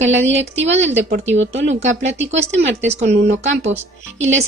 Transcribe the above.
Que la directiva del Deportivo Toluca platicó este martes con Nuno Campos y les